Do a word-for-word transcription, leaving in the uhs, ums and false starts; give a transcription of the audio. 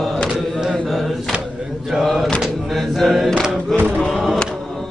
Eder Seccad ne Zeynep.